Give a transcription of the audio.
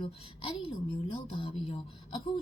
အဲ့ဒီလိုမျိုးလောက်သွားပြီးတော့အခု